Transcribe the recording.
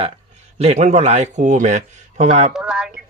เลขมันบ่หลายคู่แหม เพราะว่า ตัวล่างอย่างเ